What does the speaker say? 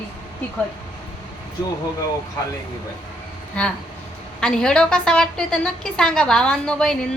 तिखट. जो होगा वो खा लेंगे भाई. हा, आणि हेडो कसा वाटतोय तर नक्की सांगा भावांनो, बहिणींनो.